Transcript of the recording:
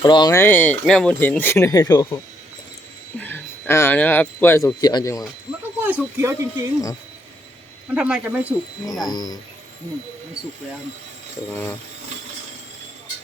ลองให้แม่บุญถินได้ดู นะครับกล้วยสุกเขียวจริงมั้ย มันก็กล้วยสุกเขียวจริงๆ มันทำไมจะไม่สุกนี่ไง อืม นี่มันสุกแล้ว สุกแล้ว